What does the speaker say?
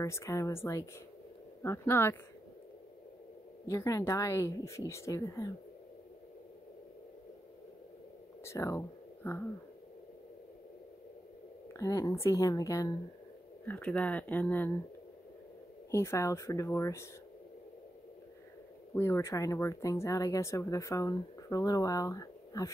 Kind of was like, knock, knock, you're gonna die if you stay with him. So, I didn't see him again after that, and then he filed for divorce. We were trying to work things out, I guess, over the phone for a little while after.